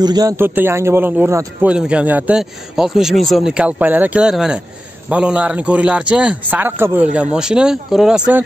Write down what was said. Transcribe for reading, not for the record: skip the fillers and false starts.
Yurgan to'rtta yangi balon o'rnatib qo'ydim ekan deyapti. 60 ming so'mlik kalpaklar akalar, mana. Balonlarini ko'ringlarchi, sariqqa bo'yalgan mashina, ko'raverasizlar.